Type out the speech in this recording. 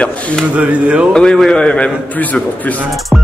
Une ou deux vidéos. Oui, même plus, je pense plus.